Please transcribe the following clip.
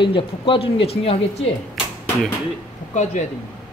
이제 볶아주는 게 중요하겠지? 예. 볶아줘야 됩니다.